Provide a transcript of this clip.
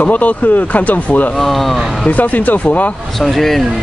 么都是看政府的。啊。你相信政府吗？相信。